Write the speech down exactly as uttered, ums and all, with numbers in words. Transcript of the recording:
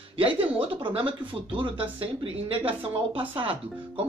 E aí tem um outro problema, que o futuro está sempre em negação ao passado. Como